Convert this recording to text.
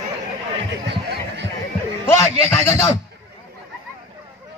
होय, हे काय करतो?